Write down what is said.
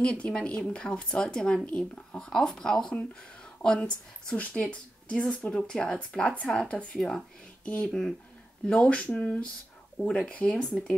Die man eben kauft, sollte man eben auch aufbrauchen. Und so steht dieses Produkt hier als Platzhalter für eben Lotions oder Cremes, mit denen